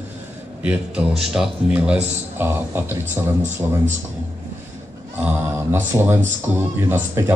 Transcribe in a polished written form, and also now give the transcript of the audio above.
Je to štátny les a patrí celému Slovensku. A na Slovensku je nás 5.